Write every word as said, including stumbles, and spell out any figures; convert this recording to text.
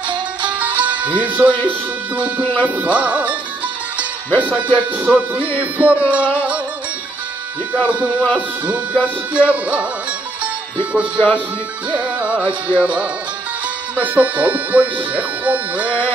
Η ζωή σου ντούπλε φας, μέσα κι έξω τη φοράς, η καρδούλα σου κασκέρα, δίχως γκάζι και αγέρα, μες στο κόλπο είσαι χωμένη.